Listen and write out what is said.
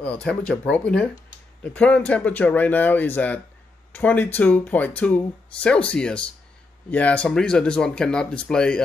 temperature probe in here. The current temperature right now is at 22.2 Celsius. Yeah, some reason this one cannot display.